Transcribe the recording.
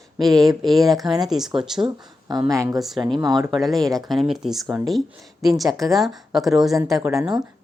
మీరు ఏ రకమైనా తీసుకోవచ్చు. మ్యాంగోస్లోని మామిడి పళ్ళలో ఏ రకమైన మీరు తీసుకోండి. దీన్ని చక్కగా ఒక రోజంతా కూడాను.